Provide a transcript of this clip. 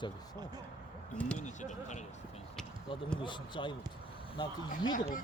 졌어. 농구는 진짜 너무 잘해줬어 선수. 나 농구 진짜 아예 못해. 나 그 이해도.